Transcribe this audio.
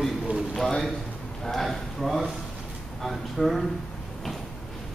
You go right, back, cross, and turn.